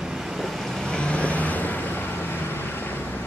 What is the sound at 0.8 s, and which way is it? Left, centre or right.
Vehicle, left.